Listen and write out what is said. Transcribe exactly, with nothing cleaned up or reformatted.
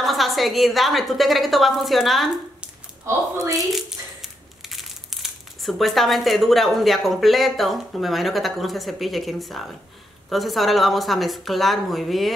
Vamos a seguir. Dame, ¿tú te crees que esto va a funcionar? Hopefully. Supuestamente dura un día completo. Me imagino que hasta que uno se cepille, quién sabe. Entonces ahora lo vamos a mezclar muy bien.